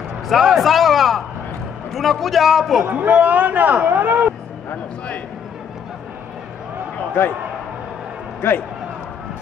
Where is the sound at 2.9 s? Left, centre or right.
Right.